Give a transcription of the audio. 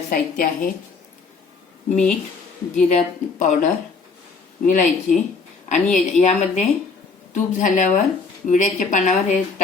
साहित्य आहे मीठ, जिरा पावडर, विलायची आणि यामध्ये तूप झाल्यावर विड्याच्या पानावर हे.